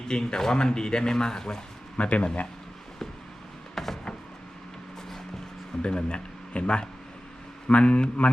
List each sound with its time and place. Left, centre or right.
0.1 s speech: left
2.0 s speech: left
3.8 s music: centre
5.8 s speech: left